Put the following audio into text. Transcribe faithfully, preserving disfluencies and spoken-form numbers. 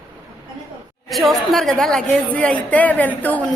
చూస్తున్నారు కదా, లగేజ్ అయితే వెళ్తూ ఉంది.